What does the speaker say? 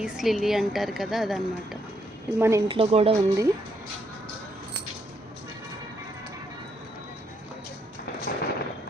Peace lily అంటారు కదా, అదనమాట. ఇది మన ఇంట్లో కూడా ఉంది.